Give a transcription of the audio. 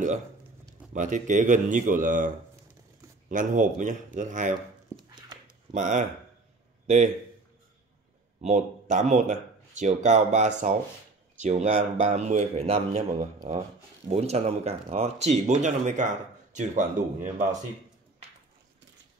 Nữa mà thiết kế gần như kiểu là ngăn hộp nhá, rất hay không? Mã T181 này, chiều cao 36, chiều ngang 30,5 nhé mọi người. Đó, 450k. Đó, chỉ 450k thôi, chuyển khoản đủ nha, em bao ship.